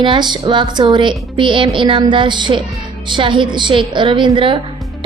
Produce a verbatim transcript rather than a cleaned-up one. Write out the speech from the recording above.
Avinash Waghchaure, P M Inamdar, शे शाहिद शेख, रवींद्र.